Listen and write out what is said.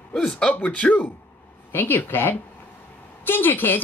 What is up with you? Thank you, Cled. Ginger kids.